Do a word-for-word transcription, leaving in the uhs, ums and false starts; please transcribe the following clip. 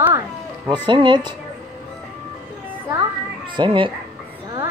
Well, sing it. Song. Sing it. Song.